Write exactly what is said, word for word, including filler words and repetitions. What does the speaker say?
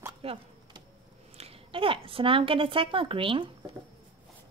Yeah. Okay, so now I'm gonna take my green.